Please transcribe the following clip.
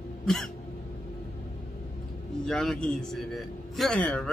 Y'all know he ain't say that. Yeah, right?